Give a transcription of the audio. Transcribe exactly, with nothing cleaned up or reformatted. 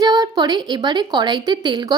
যাওয়ার পরে এবারে কড়াইতে তেল।